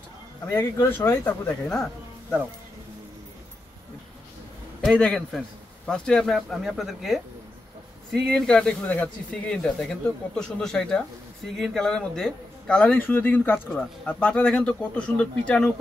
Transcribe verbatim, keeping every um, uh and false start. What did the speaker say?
আমি এক এক করে সরাই, তারপর দেখাই না, দাঁড়াও। এই দেখেন ফ্রেন্ডস, ফার্স্টে আপনি আমি আপনাদেরকে সি গ্রিন কালারটা খুলে দেখাচ্ছি। সি গ্রিনটা দেখেন তো কত সুন্দর শাড়িটা। সি গ্রিন কালারের মধ্যে কালারিং সুতো দিয়ে কিন্তু কাজ করা। আর পাটা দেখেন তো কত সুন্দর পিটানো।